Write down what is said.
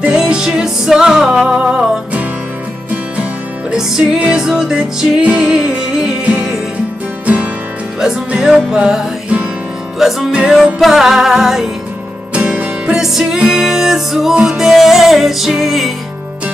Deixe só, preciso de ti. Tu és o meu pai, tu és o meu pai. Preciso de ti.